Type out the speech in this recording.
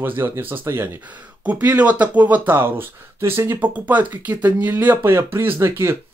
Сделать не в состоянии. Купили вот такой вот Таурус. То есть они покупают какие-то нелепые признаки.